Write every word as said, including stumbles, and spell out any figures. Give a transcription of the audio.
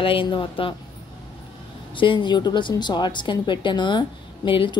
ఎలా అయిందో మొత్తం. సో నేను యూట్యూబ్లో చిన్న షార్ట్స్ కింద పెట్టాను, మీరు వెళ్ళి.